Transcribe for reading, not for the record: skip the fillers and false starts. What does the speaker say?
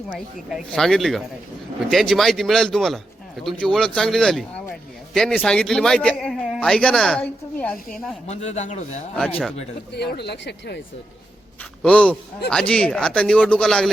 माहिती काय काय सांगितली का? मग त्यांची माहिती मिळाली तुम्हाला? तुमची ओळख चांगली झाली. आवडली. त्यांनी सांगितलेली माहिती ऐका ना. तुम्ही आलते ना. मंदिर दांगड होत्या. अच्छा. एवढं लक्षात ठेवायचं. हो आजी, आता निवडणुका लागल्या.